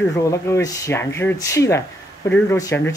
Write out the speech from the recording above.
是说那个显示器的，或者是说显示。